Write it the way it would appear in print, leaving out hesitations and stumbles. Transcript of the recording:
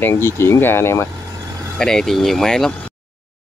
Đang di chuyển ra anh em ơi. Ở đây thì nhiều máy lắm.